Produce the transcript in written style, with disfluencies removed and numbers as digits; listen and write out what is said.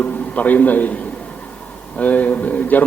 പറയുന്നതായിരിക്കും.